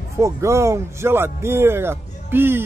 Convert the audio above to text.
Fogão, geladeira, pia.